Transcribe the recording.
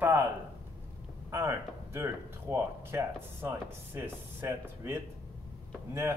Pâle. 1, 2, 3, 4, 5, 6, 7, 8, 9.